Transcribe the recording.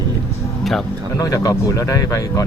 ครับ แล้วนอกจากเกาะกูดแล้วได้ไปเกาะ